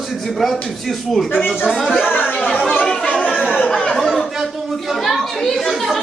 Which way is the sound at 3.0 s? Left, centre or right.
Left.